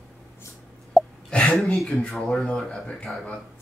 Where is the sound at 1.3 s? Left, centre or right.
Centre.